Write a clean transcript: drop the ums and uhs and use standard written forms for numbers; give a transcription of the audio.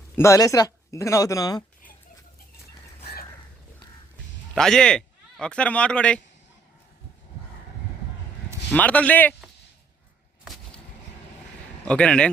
ఇందా వదిలేసిరా, ఎందుకు నవ్వుతున్నావు? రాజీ ఒకసారి మోటార్ కూడా మడతలది. ఓకేనండి.